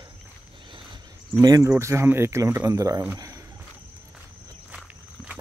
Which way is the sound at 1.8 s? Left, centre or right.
Right.